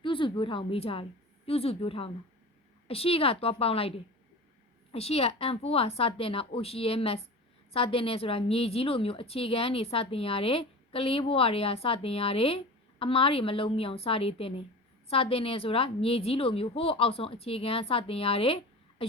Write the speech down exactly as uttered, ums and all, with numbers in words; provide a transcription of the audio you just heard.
ပြုစုပျိုးထောင်ပေးကြတယ်ပြုစုပျိုးထောင်တာအရှိကသွားပေါင်းလိုက်တယ်အရှိက M four ကစတင်တာ O C M S စတင်တယ်ဆိုတာမြေကြီးလိုမျိုးအခြေခံနေစတင်ရတယ်ကလေးဘဝတွေကစတင်ရတယ်အမားတွေမလုံးမိအောင်စတွေတင်တယ်စတင်တယ်ဆိုတာမြေကြီးလိုမျိုးဟိုးအောက်ဆုံးအခြေခံစတင်ရတယ်။